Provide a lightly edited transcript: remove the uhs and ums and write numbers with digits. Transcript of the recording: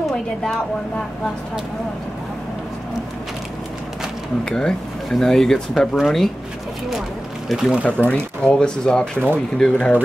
Only did that one that last time. I only did that one last time. Okay, and now you get some pepperoni. If you want it. If you want pepperoni. All this is optional. You can do it however